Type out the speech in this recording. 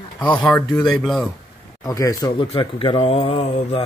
How hard do they blow? Okay, so it looks like we got all the